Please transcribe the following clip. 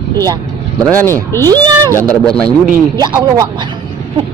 Iya. Bener nggak nih? Iya. Jangan ntar buat main judi. Ya Allah Akbar.